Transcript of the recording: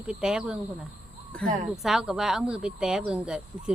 ไปแตะเบิ่งพุ่นน่ะ ค่ะ ลูกสาวก็ว่าเอามือไปแตะเบิ่งก็ขึ้น